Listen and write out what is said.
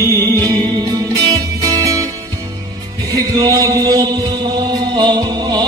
배가 고파.